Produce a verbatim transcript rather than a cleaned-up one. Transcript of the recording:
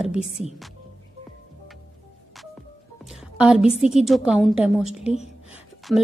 R B C R B C की जो count है मोस्टली।